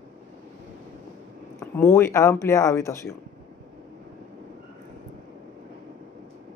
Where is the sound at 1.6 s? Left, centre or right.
Centre.